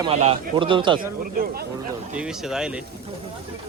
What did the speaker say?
मला उर्दूचाच उर्दू 2300 जायले.